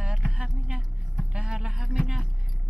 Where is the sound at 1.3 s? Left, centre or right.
Centre.